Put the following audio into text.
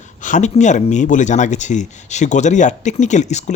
হানিফ মিয়ার মেয়ে বলে জানা গেছে। সে গজারিয়া টেকনিক্যাল স্কুল।